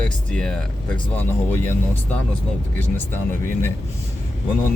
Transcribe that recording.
Контексті так званого воєнного стану, знов таки ж не стану війни, воно.